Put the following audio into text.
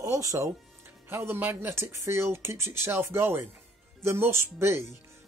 Also, how the magnetic field keeps itself going. There must be